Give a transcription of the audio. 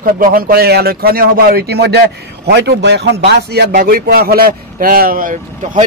গ্ৰহণ কৰে সেয়া লক্ষণীয় হ'ব। আৰু ইতিমধ্যে হয়তো এখন বাছ ইয়াত বাগৰি পৰা হ'লে।